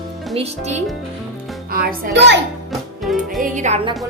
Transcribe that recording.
মিষ্টি আর স্যালাড। এই রান্না।